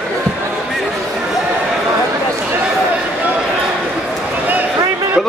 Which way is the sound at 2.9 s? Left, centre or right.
Right.